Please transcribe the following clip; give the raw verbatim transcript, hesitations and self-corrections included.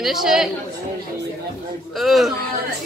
Finish it? Ugh.